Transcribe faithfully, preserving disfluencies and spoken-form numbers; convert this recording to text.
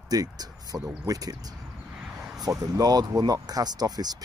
Digged for the wicked. For the Lord will not cast off his